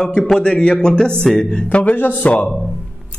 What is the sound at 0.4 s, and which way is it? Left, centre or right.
Speech, centre.